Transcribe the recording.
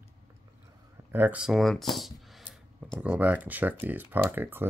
Excellent. We'll go back and check these pocket clips.